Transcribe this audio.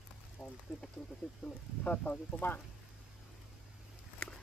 Om ti pơtŭ pơtŭ pơtŭ. Thâo tao chứ có bạn.